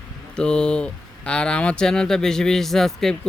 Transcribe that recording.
তো আর আমার চ্যানেলটা বেশি বেশি সাবস্ক্রাইব।